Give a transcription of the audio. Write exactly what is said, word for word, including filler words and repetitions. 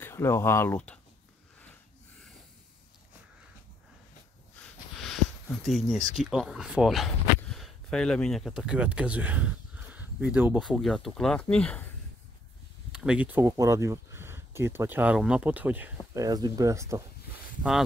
Le a hálót. Hát így néz ki a fal. Fejleményeket a következő videóba fogjátok látni. Még itt fogok maradni két vagy három napot, hogy fejezzük be ezt a házat.